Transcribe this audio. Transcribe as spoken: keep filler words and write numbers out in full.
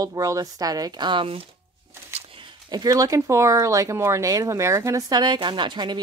World aesthetic. Um, if you're looking for like a more Native American aesthetic, I'm not trying to be